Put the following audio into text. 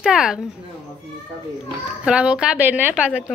Gustavo? Não, lavei meu cabelo. Lavou o cabelo, né, Passa?